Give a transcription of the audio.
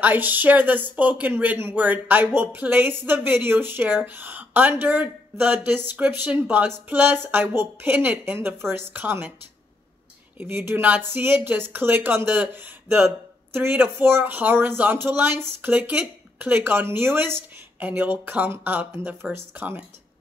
I share the spoken written word. I will place the VideoShare under the description box. Plus, I will pin it in the first comment. If you do not see it, just click on the 3 to 4 horizontal lines. Click it, click on newest, and it'll come out in the first comment.